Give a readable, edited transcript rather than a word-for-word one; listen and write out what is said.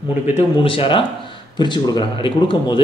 3 பேர்த்துக்கு 3 ஷேராக பிரித்து கொடுக்குறாங்க. அப்படி கொடுக்கும்போது.